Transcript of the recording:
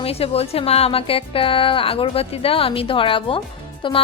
এসে বলছে, মা আমাকে একটা আগরবাতি দাও, আমি ধরাবো। তো মা